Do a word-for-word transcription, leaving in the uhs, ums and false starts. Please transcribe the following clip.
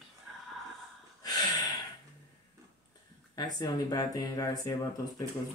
That's the only bad thing I gotta say about those pickles.